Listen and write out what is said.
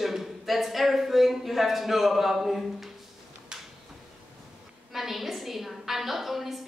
That's everything you have to know about me. My name is Lena. I'm not only